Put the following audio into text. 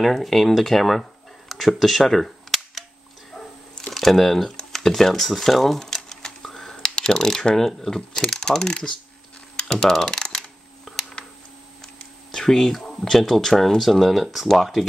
Aim the camera, trip the shutter, and then advance the film, gently turn it. It'll take probably just about 3 gentle turns, and then it's locked again.